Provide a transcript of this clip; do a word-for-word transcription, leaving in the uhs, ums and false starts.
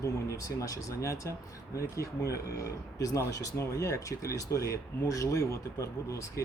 Продумані всі наші заняття, на яких ми е, пізнали щось нове. Я, як вчитель історії, можливо, тепер буду схильний.